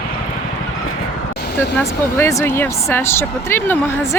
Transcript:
Тут у нас поблизу є все, що потрібно, магазин.